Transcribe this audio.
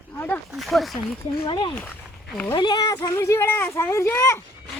આડો કોઈ સમીર વાળે. ઓલે સમીરજી વાળા, સમીરજી.